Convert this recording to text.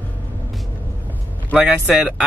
Like I said,